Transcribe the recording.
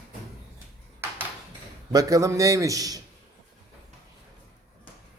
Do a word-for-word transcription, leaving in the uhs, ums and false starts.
Bakalım neymiş?